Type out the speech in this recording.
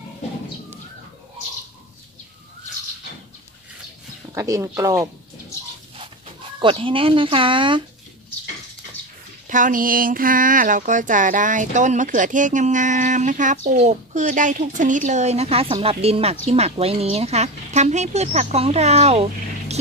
แล้วก็ดินกลบ กดให้แน่นนะคะ เท่านี้เองค่ะเราก็จะได้ต้นมะเขือเทศงามๆนะคะปลูกพืชได้ทุกชนิดเลยนะคะสำหรับดินหมักที่หมักไว้นี้นะคะทำให้พืชผักของเรา